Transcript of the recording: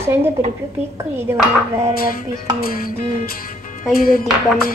Solamente per i più piccoli devono avere bisogno di aiuto di bambini.